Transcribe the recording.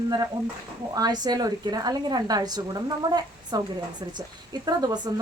ആഴ്ചയിലൊരിക്കൽ അല്ലെങ്കിൽ രണ്ടാഴ്ച കൂടും, നമ്മുടെ സൗകര്യം അനുസരിച്ച് ഇത്ര ദിവസം.